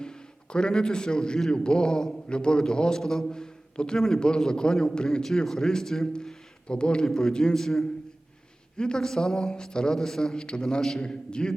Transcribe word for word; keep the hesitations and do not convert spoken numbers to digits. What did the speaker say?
Вкорінитися у вірі в Бога, любові до Господа, дотриманні Божих законів, прийнятті Євхаристії, побожній поведінці і так само старатися, щоб наші діти.